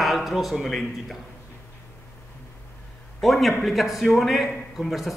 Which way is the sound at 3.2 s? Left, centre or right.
Centre.